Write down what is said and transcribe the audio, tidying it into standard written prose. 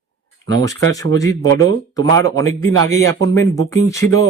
নমস্কার শুভজিৎ, বলো। তোমার অনেকদিন আগেই অ্যাপয়েন্টমেন্ট বুকিং ছিল।